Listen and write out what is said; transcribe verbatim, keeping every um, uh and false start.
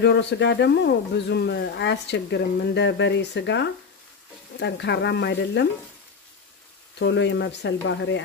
ዶሮ ስጋ ደግሞ ብዙም አያስቸግርም። እንደ በሬ ስጋ ጠንካራም አይደለም። ቶሎ የመብሰል ባህሪ።